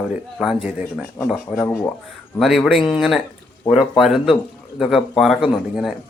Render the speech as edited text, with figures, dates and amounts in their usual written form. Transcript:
അവർ plan ചെയ്തേക്കുന്നത്. കണ്ടോ, അവരങ്ങ് പോവാം. എന്നാലും ഇവിടെ ഇങ്ങനെ ഓരോ പരുന്തും ഇതൊക്കെ പറക്കുന്നുണ്ട് ഇങ്ങനെ.